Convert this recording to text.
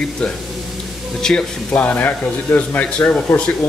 Keep the chips from flying out, because it does make several. Of course, it